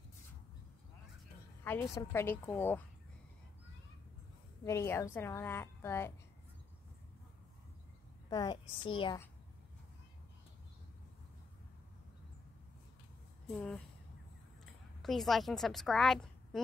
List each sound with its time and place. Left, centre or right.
1.6 s a woman's voice: centre
4.6 s a woman's voice: centre
8.3 s a woman's voice: centre
13.5 s speech: centre
15.0 s a woman's voice: centre